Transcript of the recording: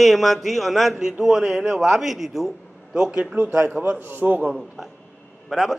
એમાંથી અનાજ લીધું અને એને વાવી દીધું તો કેટલું થાય ખબર? 100 ગણું થાય. બરાબર?